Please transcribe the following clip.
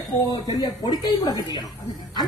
ചെറിയ പൊടിക്കൈ കൂടെ ഒക്കെ ചെയ്യണം.